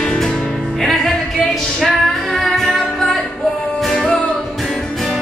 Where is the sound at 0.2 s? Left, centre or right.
Centre.